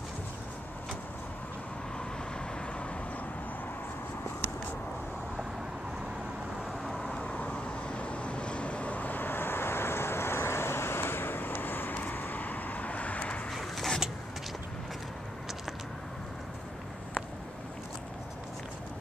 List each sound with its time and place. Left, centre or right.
6.8 s vehicle: centre
7.1 s vehicle: left
13.5 s a sound: centre